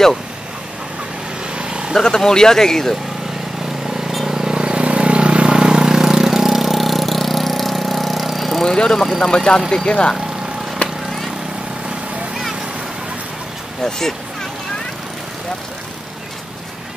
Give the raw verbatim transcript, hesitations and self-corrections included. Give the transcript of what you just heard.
Jauh. Ntar ketemu Lia kayak gitu. Ketemu Lia udah makin tambah cantik ya nggak? Ya sip.